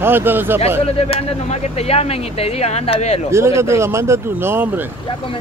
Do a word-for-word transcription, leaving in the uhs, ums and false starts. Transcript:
¿Dónde están los zapatos? Ya solo estoy esperando nomás que te llamen y te digan, anda a verlo. Dile que te la mande tu nombre. Ya.